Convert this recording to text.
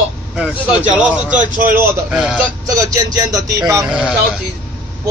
四个角落是最脆弱的，这个尖尖的地方，超级。